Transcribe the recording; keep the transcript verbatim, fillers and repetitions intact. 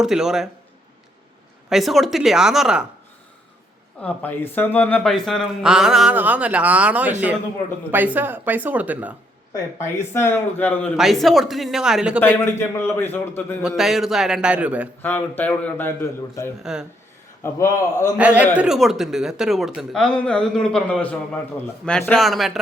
കൊടുത്തില്ലേ? കൊറേ പൈസ കൊടുത്തില്ലേ? ആന്നോറാ. ആ, പൈസ എന്ന് പറഞ്ഞാൽ പൈസ അങ്ങനെ ആണോ? ആന്നല്ല, ആണോ ഇല്ലേ? ലക്ഷങ്ങളൊന്നും പോയിട്ടൊന്നുമില്ല. പൈസ പൈസ കൊടുത്തിട്ടുണ്ടോ? ഏ, പൈസ അങ്ങനെ കൊടുക്കാറൊന്നുമില്ല. പൈസ കൊടുത്തിട്ട് ഇന്ന കാര്യത്തിലൊക്കെ മിഠായി മേടിക്കാനുള്ള പൈസ കൊടുത്തിട്ട്. മുത്തായി എടുത്ത രണ്ടായിരം രൂപ. ആ, മിഠായി കൊടുക്കാൻ രണ്ടായിരം രൂപ അല്ലേ മിഠായി. ആ. അപ്പൊ അതൊന്നും എ- എത്ര രൂപ കൊടുത്തിട്ടുണ്ട്? എത്ര രൂപ കൊടുത്തിട്ടുണ്ട്? അതൊന്നും അതൊന്നും ഇവിടെ പറഞ്ഞ പക്ഷേ മാറ്ററല്ല. മാറ്റർ ആണ്, മാറ്റർ.